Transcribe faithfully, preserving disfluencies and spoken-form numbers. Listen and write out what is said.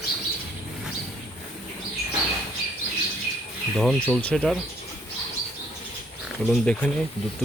দহন চলছে এটার। চলুন দেখে নিই দুধ।